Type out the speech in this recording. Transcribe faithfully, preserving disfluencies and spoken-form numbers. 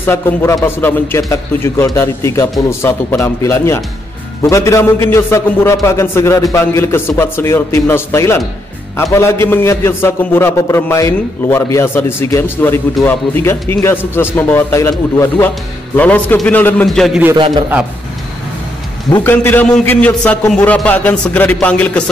Yotsakorn Burapha sudah mencetak tujuh gol dari tiga puluh satu penampilannya. Bukan tidak mungkin Yotsakorn Burapha akan segera dipanggil ke skuad senior timnas Thailand. Apalagi mengingat Yotsakorn Burapha bermain luar biasa di SEA Games dua ribu dua puluh tiga hingga sukses membawa Thailand U dua puluh dua lolos ke final dan menjadi runner-up. Bukan tidak mungkin Yotsakorn Burapha akan segera dipanggil ke